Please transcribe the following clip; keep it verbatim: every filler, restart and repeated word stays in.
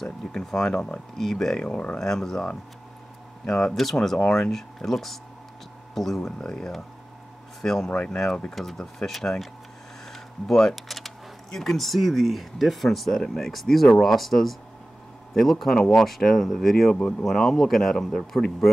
That you can find on like eBay or Amazon. Uh, this one is orange. It looks blue in the uh, film right now because of the fish tank. But you can see the difference that it makes. These are Rastas. They look kind of washed out in the video, but when I'm looking at them, they're pretty brilliant.